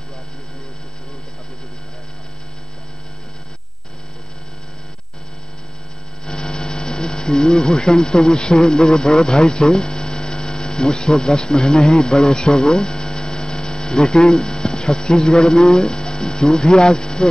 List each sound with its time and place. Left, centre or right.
6.3 s speech: centre
9.0 s mains hum: centre